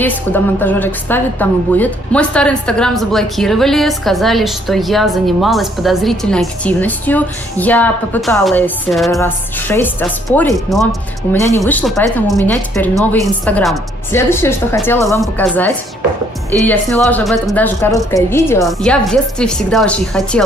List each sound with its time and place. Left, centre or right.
0.0 s a woman's voice: centre